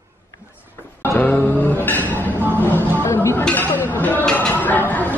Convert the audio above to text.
짠.